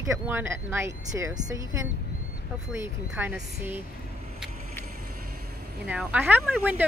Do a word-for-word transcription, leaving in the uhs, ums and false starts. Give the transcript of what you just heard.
Get one at night too, so you can, hopefully you can kind of see, you know, I have my window.